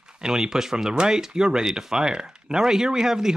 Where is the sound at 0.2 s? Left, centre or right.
Centre.